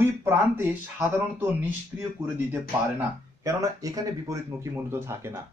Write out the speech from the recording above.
প্রান্তে সাধারণত নিষ্ক্রিয় করে দিতে পারে না, কেননা এখানে বিপরীতমুখী মূলত থাকে না।